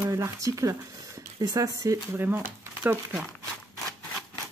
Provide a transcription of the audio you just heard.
l'article. Et ça, c'est vraiment top.